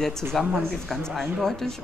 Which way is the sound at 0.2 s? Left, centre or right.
Right.